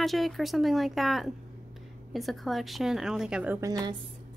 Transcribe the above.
Magic or something like that is a collection. I don't think I've opened this.